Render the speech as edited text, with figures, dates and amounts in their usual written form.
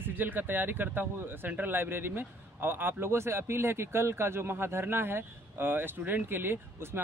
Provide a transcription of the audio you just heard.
CGL का तैयारी करता हूँ सेंट्रल लाइब्रेरी में। और आप लोगों से अपील है कि कल का जो महाधरना है स्टूडेंट के लिए, उसमें।